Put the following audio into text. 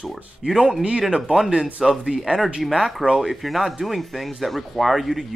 Source. You don't need an abundance of the energy macro if you're not doing things that require you to